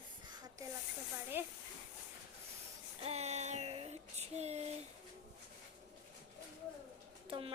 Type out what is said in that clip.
হাতে লাগতে পারে। আর হচ্ছে তোমরা।